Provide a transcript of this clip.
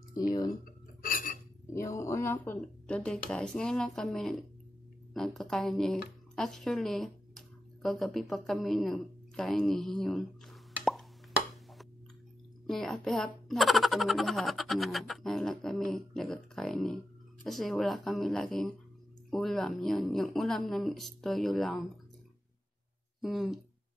Yun. Yung ulam ko today, guys, ngayon lang kami nagkakain eh. Actually, kagabi pa kami nagkain eh. Yun. Happy, happy, happy kami lahat na ngayon lang kami nagkakain eh. Kasi wala kami laging ulam. Yun. Yung ulam namin is toyo lang.